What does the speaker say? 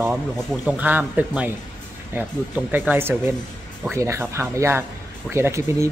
ล้อมหลวงพ่อพูนตรงข้ามตึกใหม่ นะครับอยู่ตรงใกล้ๆเซเว่นโอเคนะครับหาไม่ยากโอเคแล้วคลิปนี้